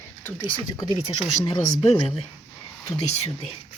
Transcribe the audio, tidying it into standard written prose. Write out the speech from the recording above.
Туди-сюди. Дивіться, що ж не розбили ви. Туди-сюди.